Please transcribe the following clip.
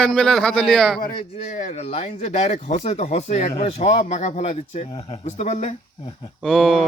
মেলান হাতে লিয়া। একেবারে যে লাইন যে ডাইরেক্ট হসে তো হসে, একবারে সব মাখা ফেলা দিচ্ছে, বুঝতে পারলে? ও।